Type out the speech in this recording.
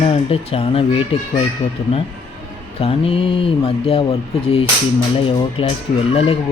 అంటే చాలా వెయిట్ ఎక్కువ అయిపోతున్నా. కానీ ఈ మధ్య వర్క్ చేసి మళ్ళీ యోగా క్లాస్కి వెళ్ళలేకపోతున్నా.